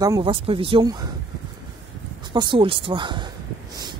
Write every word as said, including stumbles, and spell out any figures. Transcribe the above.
Мы вас повезем в посольство.